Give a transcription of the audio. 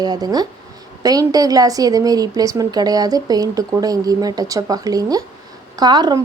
கிடையாதுங்க. Paint class எதுவுமே replacement கிடையாது. பெயிண்ட்டு கூட எங்கேயுமே டச்சப் ஆகலைங்க. கார் ரொம்ப.